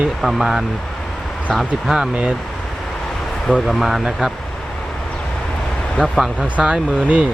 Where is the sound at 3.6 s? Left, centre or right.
Centre.